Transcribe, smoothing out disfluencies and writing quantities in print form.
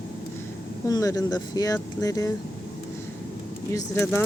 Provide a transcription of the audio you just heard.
Bunların da fiyatları 100 liradan.